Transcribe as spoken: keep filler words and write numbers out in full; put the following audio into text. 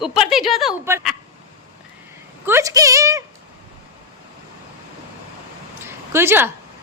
ઉપરથી જો તો ઉપર. કુચકી કુજો.